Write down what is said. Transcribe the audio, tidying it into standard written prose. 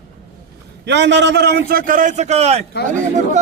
या नराधमांचं करायचं काय?